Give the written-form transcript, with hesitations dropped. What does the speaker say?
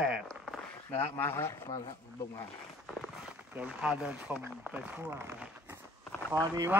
8นะฮะมาฮะมาฮะลงมา เดี๋ยวพาเดินชมไปทั่วนะครับ พอดีว่า